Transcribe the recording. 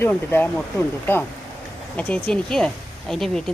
ഉണ്ട്, ഇതാ മൊട്ടുണ്ട് കേട്ടോ. ആ ചേച്ചി എനിക്ക് അതിന്റെ വീട്ടിൽ.